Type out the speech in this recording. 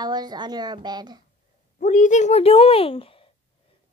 I was under our bed. What do you think we're doing?